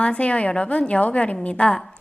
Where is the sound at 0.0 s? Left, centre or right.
Left.